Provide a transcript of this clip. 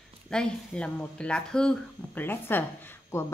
Đây là một cái lá thư, một cái letter của.